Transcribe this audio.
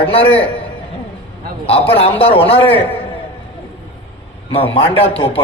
लढणार आहे, आपण आमदार होणार आहे. मग मांड्या थोप.